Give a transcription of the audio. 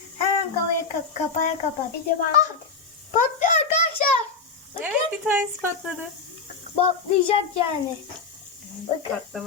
Hemen kapağı kapat. Ah, patlıyor arkadaşlar. Evet, bir tanesi patladı. Patlayacak yani. Bakın. Patlama.